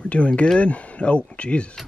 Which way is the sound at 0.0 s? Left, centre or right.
Left.